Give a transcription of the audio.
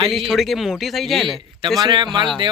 પેલી થોડીક એ મોટી થઈ જાય ને તમારે માલ.